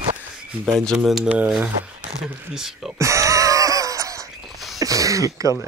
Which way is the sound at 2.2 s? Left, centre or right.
Centre.